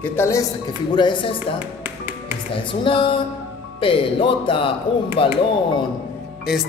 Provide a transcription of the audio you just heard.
¿Qué tal esta? ¿Qué figura es esta? Esta es una pelota, un balón.